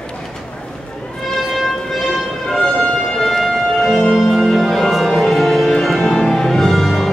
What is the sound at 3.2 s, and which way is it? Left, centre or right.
Music, centre.